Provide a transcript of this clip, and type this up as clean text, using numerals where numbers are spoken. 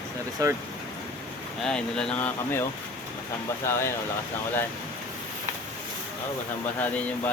Sa resort. Ay, inulan na nga kami oh. Basang-basa kayo, oh. Lakas ng ulan. Oh, basang-basa din yung